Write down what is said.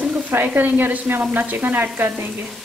इनको फ्राई करेंगे और इसमें हम अपना चिकन ऐड कर देंगे।